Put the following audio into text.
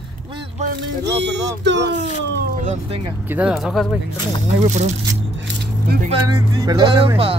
Mis panecitos. Perdón, tenga. Quítale las hojas, güey. Ay, güey, perdón. Mis panecitos. Perdóname.